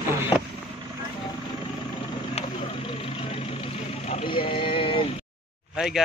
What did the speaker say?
Hi guys.